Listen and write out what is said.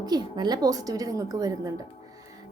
Okay, നല്ല positivity നിങ്ങൾക്ക് വരുന്നുണ്ട്.